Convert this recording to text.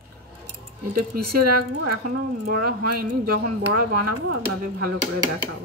এটা পিষে রাখবো, এখনও বড়া হয়নি, যখন বড়া বানাবো আপনাদের ভালো করে দেখাবো।